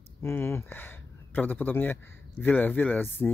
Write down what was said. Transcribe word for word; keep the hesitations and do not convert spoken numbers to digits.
Mm, prawdopodobnie wiele, wiele z nich.